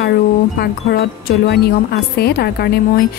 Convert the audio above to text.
আৰু পাকঘৰত জ্বলোৱাৰ নিয়ম আছে, তাৰ কাৰণে মই।